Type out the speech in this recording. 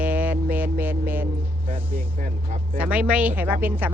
นแม่นแม่นแม่น แฟนเพลงแฟนคลับ สมัยใหม่ให้ว่าเป็นส